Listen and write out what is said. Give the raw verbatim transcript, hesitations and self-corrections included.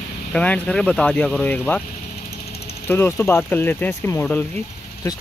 Comments करके बता दिया करो एक बार। तो दोस्तों बात कर लेते हैं इसके मॉडल की। तो इसका।